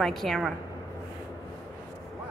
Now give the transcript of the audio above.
My camera.